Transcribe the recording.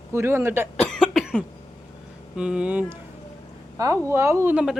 കുരു വന്നിട്ട് ആവു ആവു എന്ന് പറഞ്ഞ്.